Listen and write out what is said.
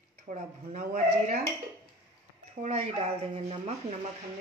थोड़ा भुना हुआ जीरा, थोड़ा ही डाल देंगे नमक। नमक हमने।